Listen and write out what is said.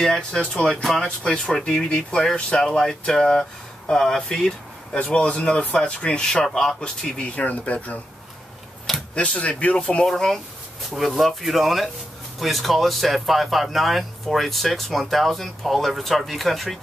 Access to electronics, place for a DVD player, satellite feed, as well as another flat screen Sharp Aquos TV here in the bedroom. This is a beautiful motorhome. We would love for you to own it. Please call us at 559-486-1000, Paul Everett's RV Country.